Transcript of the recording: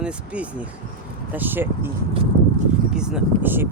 З пізніх, та ще і пізно, ще.